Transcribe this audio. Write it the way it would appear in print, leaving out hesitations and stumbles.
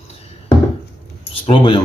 Спробуємо.